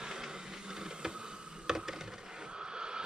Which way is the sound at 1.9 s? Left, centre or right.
Centre.